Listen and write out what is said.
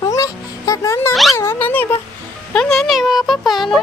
ลุงนะอยากนอนน้ำไหนนอนน้ำไหนบ่ นอนน้ำไหนบ่ป้าป๋านอน